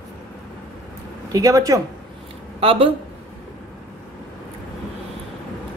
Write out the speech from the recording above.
ठीक है बच्चों, अब।